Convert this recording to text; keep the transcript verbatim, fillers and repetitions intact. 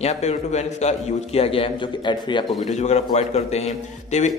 यहाँ पे YouTube earnings का यूज किया गया है, जो कि एड फ्री आपको वीडियोज वगैरह प्रोवाइड करते हैं। तो ये भी।